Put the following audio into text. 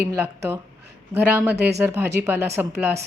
लागतं. घरामध्ये जर भाजीपाला संपला असेल.